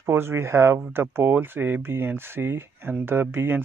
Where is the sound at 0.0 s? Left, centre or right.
Right.